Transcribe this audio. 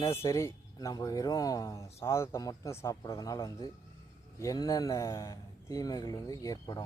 சரி, நம்ம வெறும் சாதத்தை மட்டும் சாப்பிட்றதுனால வந்து என்னென்ன தீமைகள் வந்து ஏற்படும்?